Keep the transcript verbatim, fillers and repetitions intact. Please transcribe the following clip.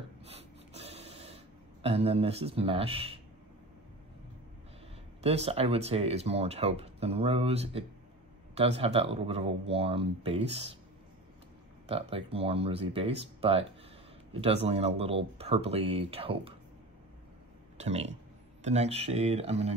And then this is Mesh. This, I would say, is more taupe than rose. It does have that little bit of a warm base, that like warm rosy base, but it does lean a little purpley taupe to me. The next shade I'm gonna